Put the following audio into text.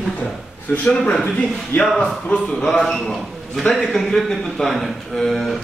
Совершенно правильно. Тоді я вас просто раджу вам. Задайте конкретне питання.